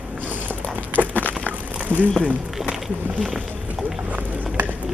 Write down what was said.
Біжи.